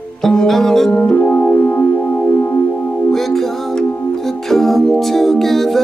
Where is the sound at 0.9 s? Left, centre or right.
Left.